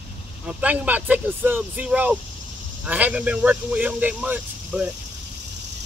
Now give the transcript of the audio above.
I'm thinking about taking Sub-Zero. I haven't been working with him that much, but